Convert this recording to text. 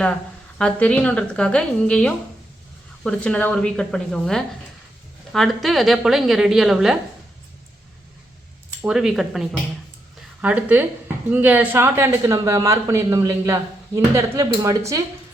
அது தெரியணுன்றதுக்காக இங்கேயும் ஒரு சின்னதாக ஒரு we cut பண்ணிக்கோங்க. அடுத்து அதே போல் இங்கே ரெடி அளவில் ஒரு we cut பண்ணிக்கோங்க. அடுத்து இங்கே ஷார்ட் ஹேண்டுக்கு நம்ம மார்க் பண்ணியிருந்தோம் இல்லைங்களா, இந்த இடத்துல இப்படி மடித்து.